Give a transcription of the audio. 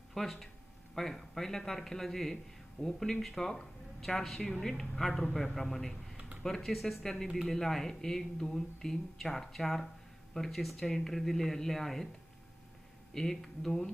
First पहिल्या तारखेला जे opening stock 400 unit 8 रुपयाप्रमाणे. परचेसेस त्यांनी दिलेलं आहे 1, 2, 3, 4, 4 परचेसच्या एंट्री दिलेल्या आहेत. 1, 2.